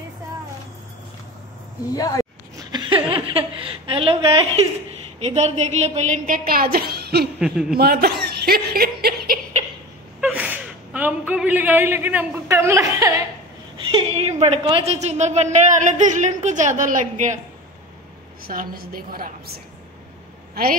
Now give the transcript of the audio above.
Hello guys, इधर देख ले पहले इनका काजल माता हमको भी लगाई, लेकिन हमको कम लगा है। बड़कवा से सुंदर बनने वाले थे इसलिए उनको ज्यादा लग गया। सामने से देखो आराम से। अरे।